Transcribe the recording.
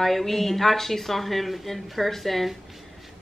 We actually saw him in person.